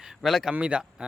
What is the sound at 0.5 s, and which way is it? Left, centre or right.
Speech, right.